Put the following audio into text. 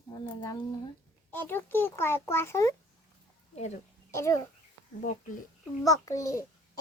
মই নাজানো নহয়। এইটো কি কয় কোৱাচোন? এইটো? এইটো। বকলি। বকলি।